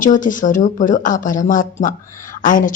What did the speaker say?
జ్యోతి స్వరూపుడు ఆ పరమాత్మ. ఆయన.